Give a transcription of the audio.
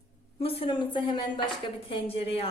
Mısırımızı hemen başka bir tencereye